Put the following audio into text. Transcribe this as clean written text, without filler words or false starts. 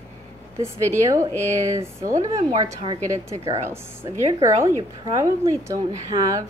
This video is a little bit more targeted to girls. If you're a girl, you probably don't have